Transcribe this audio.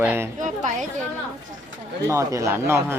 Noj ces lam noj.